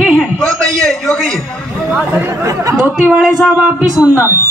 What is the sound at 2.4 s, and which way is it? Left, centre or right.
Speech, right.